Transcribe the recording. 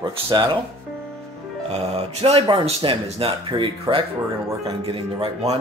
Brooks saddle. Cinelli Barn stem is not period correct. We're going to work on getting the right one.